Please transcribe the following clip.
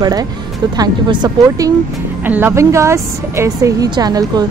बढ़ा है। तो thank you for supporting and loving us. ऐसे ही चैनल को।